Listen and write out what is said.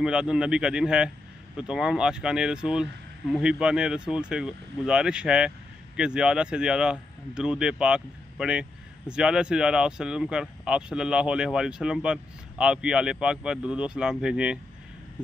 मिलादुन्नबी का दिन है, तो तमाम आशिकान रसूल, मुहिब्बान रसूल से गुजारिश है कि ज़्यादा से ज़्यादा दरूद पाक पढ़ें, ज़्यादा से ज़्यादा आप सल्लल्लाहु अलैहि वसल्लम पर, आपकी आले पाक पर दरूद व सलाम भेजें।